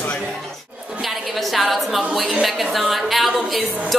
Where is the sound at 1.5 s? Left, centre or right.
Centre.